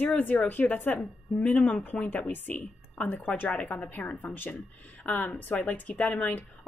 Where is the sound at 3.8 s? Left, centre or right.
Left.